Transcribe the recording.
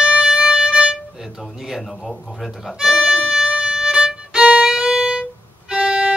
2弦の 5フレットから。